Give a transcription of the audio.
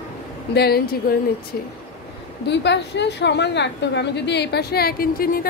1.5 ইঞ্চি করে নিচ্ছি। দুই পাশে সমান রাখতে হবে। আমি যদি এই পাশে 1 ইঞ্চি নিতাম।